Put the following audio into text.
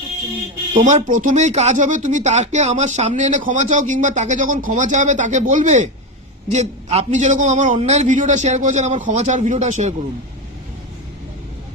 তোমার প্রথমেই কাজ হবে তুমি তাকে আমার সামনে এনে ক্ষমা চাও, কিংবা তাকে যখন ক্ষমা চাবে তাকে বলবে যে আপনি যেরকম আমার অন্যায়ের ভিডিওটা শেয়ার করেছেন, আমার ক্ষমা চাওয়ার ভিডিওটা শেয়ার করুন।